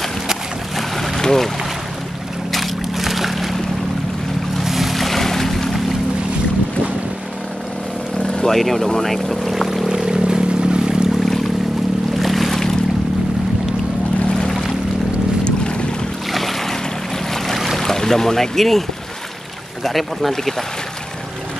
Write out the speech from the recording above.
Tuh. Tuh airnya udah mau naik tuh. Kalau udah mau naik gini, agak repot nanti kita.